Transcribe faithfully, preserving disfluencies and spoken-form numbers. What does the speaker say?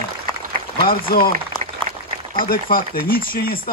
Bardzo adekwatne. Nic się nie stało.